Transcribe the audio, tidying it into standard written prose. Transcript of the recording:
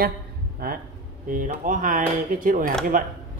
Đấy, thì nó có hai cái chế độ nhạc như vậy.